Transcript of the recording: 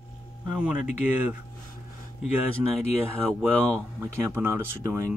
I wanted to give you guys an idea how well my Camponotus are doing.